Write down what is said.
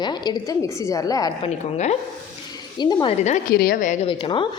எடுத்து மிக்சி ஜாரில் ஆட் பண்ணிக்கோங்க. இந்த மாதிரி தான் கீரையை வேக வைக்கணும்.